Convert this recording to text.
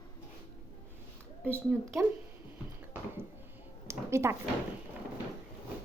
Pyszniutkie. I tak.